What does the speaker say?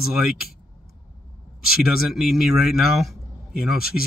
Like she doesn't need me right now. You know, she's